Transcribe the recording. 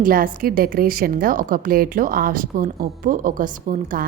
గ్లాస్కి డెకరేషన్గా ఒక ప్లేట్లో హాఫ్ స్పూన్ ఉప్పు, ఒక స్పూన్ కారం.